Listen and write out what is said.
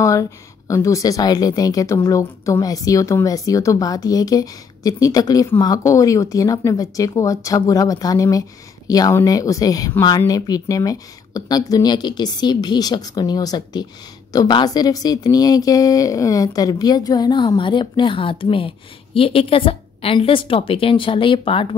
और दूसरे साइड लेते हैं कि तुम लोग, तुम ऐसी हो, तुम वैसी हो। तो बात यह है कि जितनी तकलीफ़ माँ को हो रही होती है ना अपने बच्चे को अच्छा बुरा बताने में या उन्हें उसे मारने पीटने में, उतना दुनिया के किसी भी शख्स को नहीं हो सकती। तो बात सिर्फ से इतनी है कि तरबियत जो है ना हमारे अपने हाथ में है। ये एक ऐसा एंडलेस टॉपिक है, इंशाल्लाह ये पार्ट।